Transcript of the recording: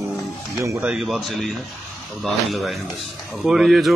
गेहूं कटाई के बाद से ली है, अब धान ही लगाए हैं बस। और ये जो।